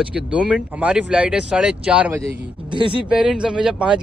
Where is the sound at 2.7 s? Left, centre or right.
Centre.